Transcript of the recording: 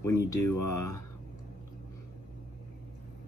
When you do.